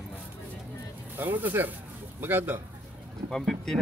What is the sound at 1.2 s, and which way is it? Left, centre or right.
Speech, right.